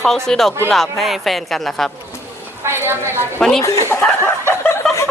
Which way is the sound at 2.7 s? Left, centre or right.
Right.